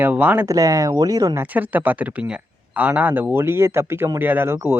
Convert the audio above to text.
வானத்தில் ஒளிரும் நட்சத்திரத்தை பார்த்துருப்பீங்க. ஆனால் அந்த ஒளியே தப்பிக்க முடியாத அளவுக்கு.